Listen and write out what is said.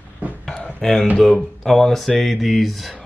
And I want to say these